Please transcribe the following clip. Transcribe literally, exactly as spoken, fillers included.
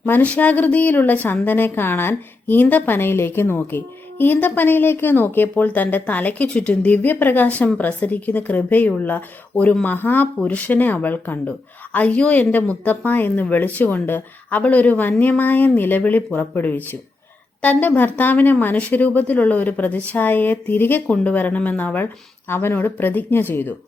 മനുഷ്യാകൃതിയിലുള്ള ചന്ദനെ കാണാൻ ഈന്തപ്പനയിലേക്ക് നോക്കി. ഈന്തപ്പനയിലേക്ക് നോക്കിയപ്പോൾ തന്റെ തലയ്ക്ക് ചുറ്റും ദിവ്യപ്രകാശം പ്രസരിക്കുന്ന കൃപയുള്ള ഒരു മഹാപുരുഷനെ അവൾ കണ്ടു. അയ്യോ എന്റെ മുത്തപ്പ എന്ന് വിളിച്ചുകൊണ്ട് അവൾ ഒരു വന്യമായ നിലവിളി പുറപ്പെടുവിച്ചു. തന്റെ ഭർത്താവിനെ മനുഷ്യരൂപത്തിലുള്ള ഒരു പ്രതിച്ഛായയെ തിരികെ കൊണ്ടുവരണമെന്ന് അവൾ അവനോട് പ്രതിജ്ഞ ചെയ്തു.